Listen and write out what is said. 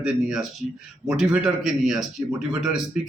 নিয়ে আসছি, মোটিভেটারকে নিয়ে আসছি, মোটিভেটার স্পিকার।